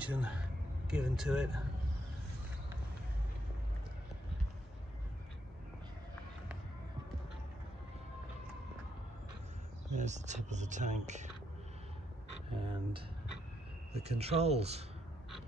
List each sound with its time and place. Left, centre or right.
0.0 s speech: centre
9.9 s speech: right
12.5 s speech: centre